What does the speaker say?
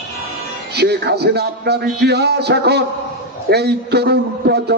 শেখ হাসিনা, আপনার ইতিহাস এখন এই তরুণ প্রজন্ম।